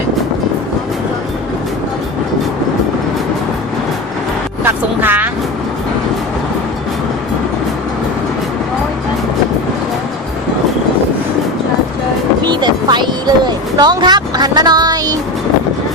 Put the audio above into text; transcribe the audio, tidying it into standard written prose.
กลับสงขลา มีแต่ไฟเลย น้องครับ หันมาหน่อย